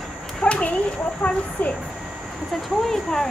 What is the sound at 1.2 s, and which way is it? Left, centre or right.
Speech, left.